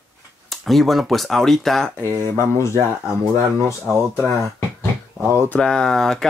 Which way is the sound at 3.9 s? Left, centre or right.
Centre.